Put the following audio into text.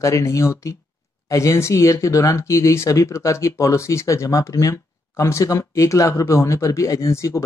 नहीं होती। Agency year के दौरान की गई सभी प्रकार की पॉलिसीज का जमा प्रीमियम कम से कम 1 लाख रुपए होने पर भी एजेंसी को।